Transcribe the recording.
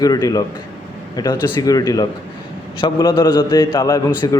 Security lock, এটা হচ্ছে security lock. সবগুলো দরজাতেই তালা এবং সিকিউরিটি।